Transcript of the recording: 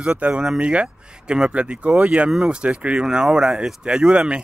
Anécdota de una amiga que me platicó: oye, a mí me gustaría escribir una obra, ayúdame.